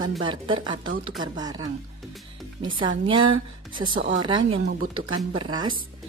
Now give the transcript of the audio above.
Barter atau tukar barang. Misalnya, seseorang yang membutuhkan beras.